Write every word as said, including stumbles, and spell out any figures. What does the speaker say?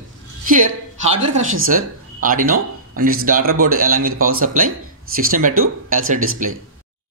Here hardware connections are Arduino and its daughter board along with power supply, sixteen by two L C D display.